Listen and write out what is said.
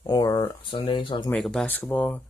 or Sunday so I can make a basketball.